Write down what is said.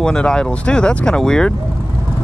When it idles too. That's kind of weird.